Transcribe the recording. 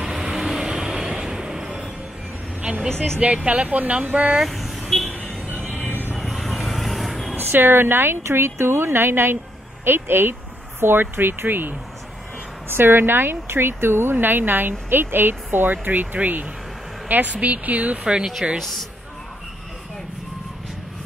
And this is their telephone number, 0932-9988-433. 0932-9988433. SBQ Furnitures.